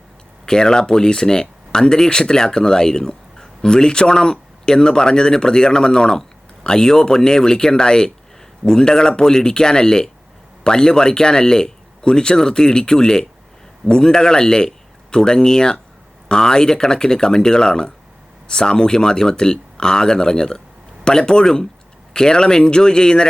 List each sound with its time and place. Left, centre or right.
0.4 s a man's voice: centre